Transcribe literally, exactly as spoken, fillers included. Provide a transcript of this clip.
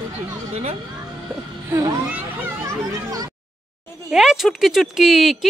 এ ছুটকি চুটকি কি।